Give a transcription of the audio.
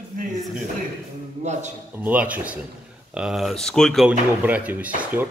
Младший. Младший сын. А сколько у него братьев и сестёр?